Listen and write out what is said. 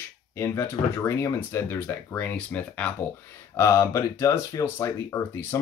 In Vetiver Geranium. Instead, there's that Granny Smith apple. But it does feel slightly earthy.